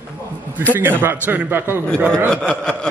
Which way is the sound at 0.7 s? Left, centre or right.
Right.